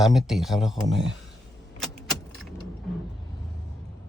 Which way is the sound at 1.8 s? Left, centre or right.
Centre.